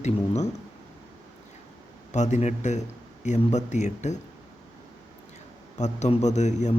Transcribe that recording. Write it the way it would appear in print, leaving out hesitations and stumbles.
3, 18 88, 19.